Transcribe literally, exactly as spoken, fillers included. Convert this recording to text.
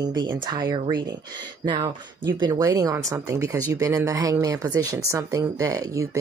The entire reading. Now, you've been waiting on something because you've been in the hangman position, something that you've been